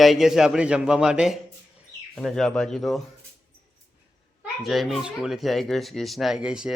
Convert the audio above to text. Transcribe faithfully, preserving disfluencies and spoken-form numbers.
આવી ગયા છે આપણે જમવા માટે. અને જો આ બાજુ તો જયમીન સ્કૂલેથી આવી ગયો છે, કૃષ્ણા આવી ગઈ છે.